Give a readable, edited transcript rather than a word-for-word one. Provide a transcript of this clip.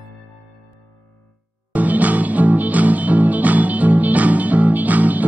(no speech)